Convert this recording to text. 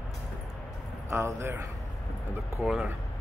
Out there in the corner.